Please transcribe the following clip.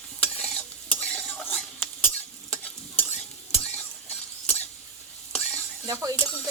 দেখো এটা কিন্তু।